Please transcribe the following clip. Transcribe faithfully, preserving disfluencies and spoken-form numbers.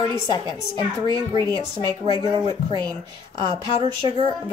thirty seconds and three ingredients to make regular whipped cream. Uh, powdered sugar,